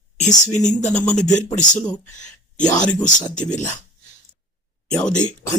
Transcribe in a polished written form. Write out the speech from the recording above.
ಯೇಸುವಿನಿಂದ ನಮ್ಮನ್ನು ಬೇರ್ಪಡಿಸಲು ಯಾರಿಗೂ ಸಾಧ್ಯವಿಲ್ಲ. ಯಾವುದೇ.